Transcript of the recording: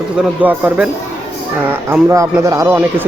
জন্য দোয়া করবেন। আমরা আপনাদের আরও অনেক কিছু।